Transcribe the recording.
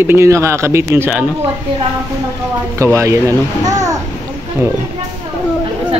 Hindi pa nyo nakakabit yun sa ano? Po, at kailangan po ng kawayan. Kawayan ano? Oo. Ang isa.